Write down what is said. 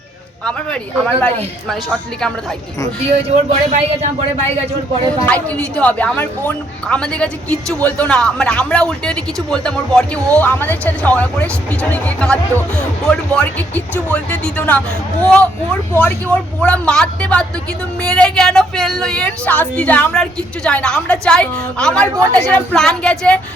আমার বাড়ি মানে সল্টলেকে আমরা থাকি। বিয়ে হয়েছে, ওর বরে বাইক আছে, আমার বরে বাইক আছে, ওর বরে বাইক দিতে হবে। আমার বোন আমাদের কাছে কিচ্ছু বলতো না, মানে আমরা উল্টে যদি কিছু বলতাম ওর বরকে, ও আমাদের সাথে ঝগড়া করে পিছনে গিয়ে কাঁদতো। ওর বরকে কিচ্ছু বলতে দিত না। ও ওর বরকে ওর বোরা মারতে পারতো, কিন্তু মেরে কেন ফেললো এর শাস্তি চাই আমরা, আর কিচ্ছু চাই না। আমরা চাই আমার বোনটা যেটা প্রাণ গেছে।